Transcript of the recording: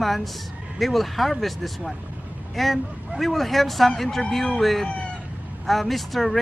Months, they will harvest this one. And we will have some interview with Mr.